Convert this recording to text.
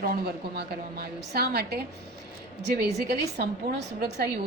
ત્રણ વર્ગોમાં કરવામાં આવ્યું. શા માટે? જે બેઝિકલી સંપૂર્ણ સુરક્ષા.